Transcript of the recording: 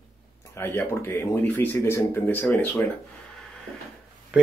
allá porque es muy difícil desentenderse de Venezuela.